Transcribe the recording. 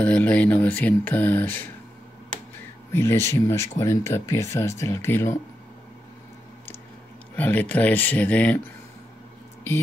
De ley 900 milésimas, 40 piezas del kilo. La letra S, D y.